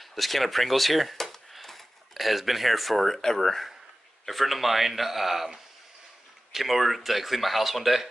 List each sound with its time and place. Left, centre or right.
0.0 s speech: centre